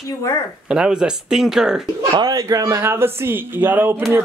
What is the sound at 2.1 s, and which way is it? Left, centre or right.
Speech, right.